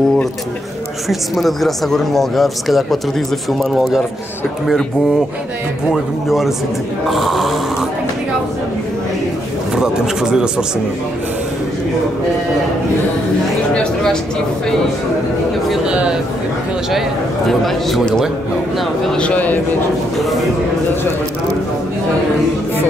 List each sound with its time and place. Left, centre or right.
1.0 s speech: centre
5.9 s speech: centre
9.8 s speech: centre
15.9 s speech: centre
17.5 s speech: centre
19.1 s speech: centre